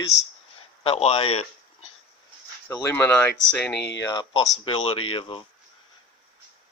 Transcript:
That way it eliminates any possibility of a